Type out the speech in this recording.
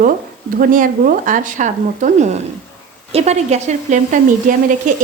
ধনিয়ার গুঁড়ো আর স্বাদ মতো নুন। এবারে গ্যাসের ফ্লেমটা মিডিয়ামে রেখে।